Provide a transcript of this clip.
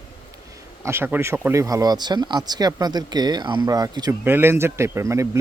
আশা করি সকলেই ভালো আছেন। আজকে আপনাদেরকে আমরা কিছু ব্লেঞ্জার টাইপের, মানে।